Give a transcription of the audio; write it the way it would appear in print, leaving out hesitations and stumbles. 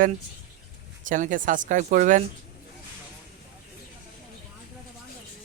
চ্যানেলকে সাবস্ক্রাইব করবেন।